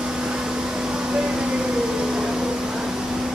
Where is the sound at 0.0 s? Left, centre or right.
Centre.